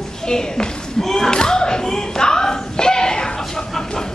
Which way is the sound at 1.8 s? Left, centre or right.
Left.